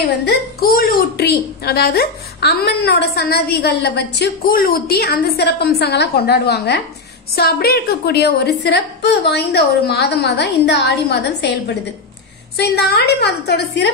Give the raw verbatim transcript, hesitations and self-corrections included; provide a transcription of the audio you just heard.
வந்து கூழ் ஊற்றி, அதாவது அம்மனோட சன்னதிகள்ல வச்சு கூழ் ஊத்தி அந்த சிறப்பம்சங்கள்லாம் கொண்டாடுவாங்க. சோ அப்படி இருக்கக்கூடிய ஒரு சிறப்பு வாய்ந்த ஒரு மாதமா தான் இந்த ஆடி மாதம் செயல்படுது. சோ இந்த ஆடி மாதத்தோட சிறப்பு.